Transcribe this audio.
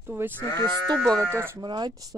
Tu već neke stubove, to ćemo raditi.